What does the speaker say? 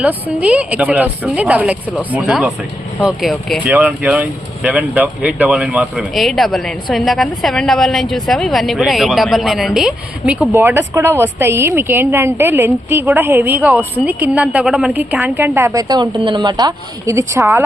వస్తుంది, ఎక్సెల్ వస్తుంది, double XL వస్తుందా? మూడు సైజులు వస్తాయి. ఓకే ఓకే కేవలం కేవలం 899 మాత్రమే. 899. సో ఇందాకంతా 799 చూసాము, ఇవన్నీ కూడా 899 అండి. మీకు బార్డర్స్ కూడా వస్తాయి. మీకు ఏంటంటే లెంత్ కూడా హెవీగా వస్తుంది. కిందంతా కూడా మనకి can can tap అయితే ఉంటుంది అనమాట. ఇది చాలా.